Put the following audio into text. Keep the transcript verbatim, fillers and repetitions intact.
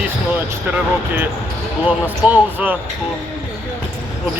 Дійсно, чотири роки була у нас пауза по.